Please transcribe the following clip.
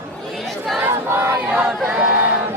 Нічка моя.